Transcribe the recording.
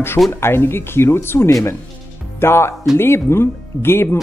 Schon einige Kilo zunehmen. Da Leben, Geben.